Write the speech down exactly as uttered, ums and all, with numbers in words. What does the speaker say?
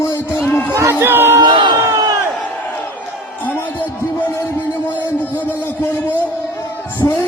তার মোকাবেলা করব। আমাদের জীবনের বিনিময়ে মোকাবেলা করব। শহীদ।